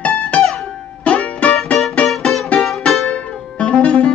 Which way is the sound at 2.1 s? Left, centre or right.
Centre.